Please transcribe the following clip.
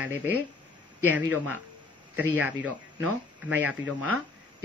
လည်းပဲ ပြန်ပြီးတော့မှ သတိရပြီးတော့နော် အမှတ်ရပြီးတော့မှ။